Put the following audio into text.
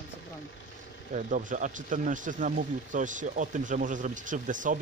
Broń. Dobrze, a czy ten mężczyzna mówił coś o tym, że może zrobić krzywdę sobie?